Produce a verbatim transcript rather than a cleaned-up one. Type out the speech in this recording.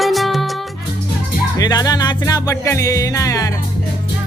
हे दादा, नाच ना पटकन, ये ना यार.